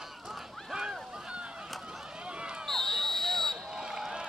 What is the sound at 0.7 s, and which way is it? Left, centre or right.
Waves, centre.